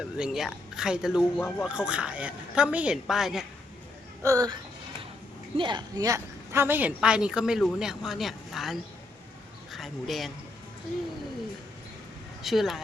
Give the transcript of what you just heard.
อย่างเงี้ย ใครจะรู้ว่าเขาขายอะถ้าไม่เห็นป้ายเนี่ย เออ เนี่ยอย่างเงี้ย ถ้าไม่เห็นป้ายนี้ก็ไม่รู้เนี่ยว่าเนี่ยร้าน ขายหมูแดง ชื่อร้าน